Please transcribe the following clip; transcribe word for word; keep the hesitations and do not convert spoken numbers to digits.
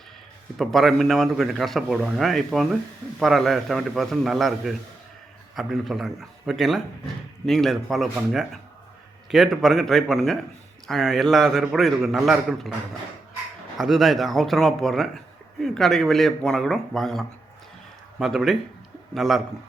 இப்போ பரவ முன்ன வந்து கொஞ்சம் கஷ்டப்படுவாங்க, இப்போ வந்து பரவாயில்ல, செவன்ட்டி பர்சன்ட் நல்லாயிருக்கு அப்படின்னு சொல்கிறாங்க. ஓகேங்களா? நீங்களும் இதை ஃபாலோ பண்ணுங்கள், கேட்டு பாருங்கள், ட்ரை பண்ணுங்கள். எல்லா செருப்போடும் இது நல்லா இருக்குன்னு சொல்கிறாங்க. அதுதான் இதை அவசரமாக போடுறேன். கடைக்கு வெளியே போனால் கூட வாங்கலாம், மற்றபடி நல்லாயிருக்கும்.